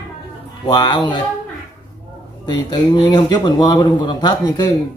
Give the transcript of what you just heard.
Quạ mọi người. Thì tự nhiên hôm trước mình qua bên khu vực Đồng Tháp nhưng cái.